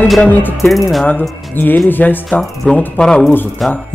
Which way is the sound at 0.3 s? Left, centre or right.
Left.